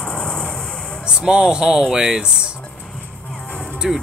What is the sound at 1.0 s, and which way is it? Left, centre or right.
Speech, centre.